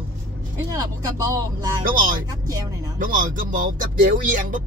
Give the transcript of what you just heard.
Ý là một combo là đúng rồi, cáp treo này nè. Đúng rồi, combo cáp treo với ăn.